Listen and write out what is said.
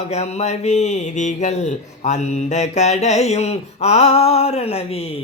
ஆகம வீதிகள் அந்த கடையும் ஆரண.